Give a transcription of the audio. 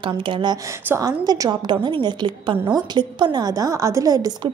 காமிக்கிறேன்ல, so அந்த drop டவுனை நீங்கள் click பண்ணணும். கிளிக் பண்ணாதான் அதில் டிஸ்கிரிப்ஷன்.